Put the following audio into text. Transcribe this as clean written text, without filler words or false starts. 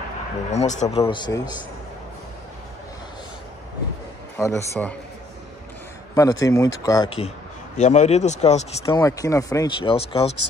Eu vou mostrar pra vocês. Olha só. Mano, tem muito carro aqui. E a maioria dos carros que estão aqui na frente é os carros que